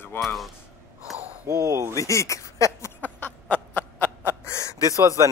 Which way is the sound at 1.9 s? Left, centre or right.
Left.